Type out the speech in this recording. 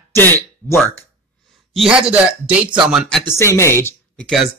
didn't work. You had to date someone at the same age because